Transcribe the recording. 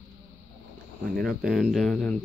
Line it up and then.